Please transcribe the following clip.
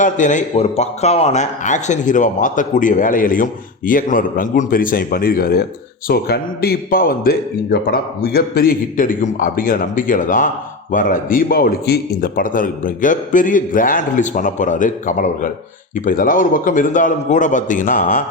சிவகார்த்திகேயனை ஒரு பக்காவான ஆக்ஷன் ஹீரோவாக மாற்றக்கூடிய வேலைகளையும் இயக்குனர் ரங்கூன் பெரியசாமி பண்ணியிருக்காரு. ஸோ கண்டிப்பாக வந்து இந்த படம் மிகப்பெரிய ஹிட் அடிக்கும் அப்படிங்கிற நம்பிக்கையில் தான் வர்ற தீபாவளிக்கு இந்த படத்தை மிகப்பெரிய கிராண்ட் ரிலீஸ் பண்ண போகிறாரு கமல் அவர்கள். இப்போ இதெல்லாம் ஒரு பக்கம் இருந்தாலும் கூட பார்த்தீங்கன்னா,